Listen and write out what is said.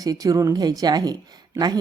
चिरून घ्यायचे आहे. नाही.